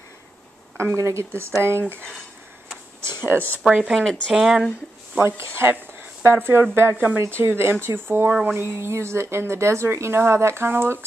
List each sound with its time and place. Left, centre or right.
0.7 s a woman's voice: right
3.6 s speech: centre
3.9 s speech: centre
4.3 s speech: centre
5.2 s a woman's voice: right